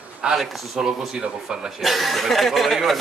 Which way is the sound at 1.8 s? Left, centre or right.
Centre.